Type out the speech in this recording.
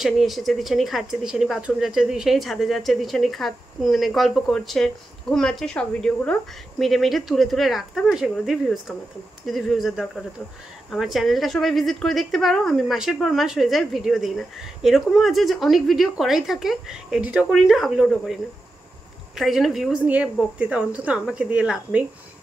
দিশানি এসেছে, দিশানি খাচ্ছে, দিশানি বাথরুম যাচ্ছে, দিশানি ছাদে যাচ্ছে, দিশানি মানে গল্প করছে, ঘুমাচ্ছে, সব ভিডিওগুলো মিটে মিটে তুলে তুলে রাখতাম আর সেগুলো দিয়ে ভিউজ কামাতাম যদি ভিউজের দরকার হতো। আমার চ্যানেলটা সবাই ভিজিট করে দেখতে পারো। আমি মাসের পর মাস হয়ে যায় ভিডিও দিই না। এরকমও আছে যে অনেক ভিডিও করাই থাকে, এডিটও করি না, আপলোডও করি না। তাই জন্য ভিউজ নিয়ে বক্তৃতা অন্তত আমাকে দিয়ে লাভ নেই।